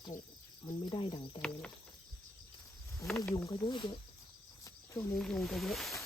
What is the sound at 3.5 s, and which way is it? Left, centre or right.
Speech, centre.